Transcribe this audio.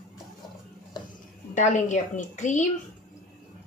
डालेंगे अपनी क्रीम।